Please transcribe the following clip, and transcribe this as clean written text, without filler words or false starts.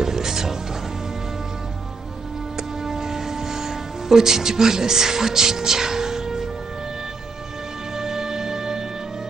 Ես ցավ տանեմ։ Ոչինչ, բալես, ոչինչ։